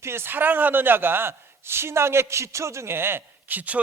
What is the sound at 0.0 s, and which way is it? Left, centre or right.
A man's voice, right.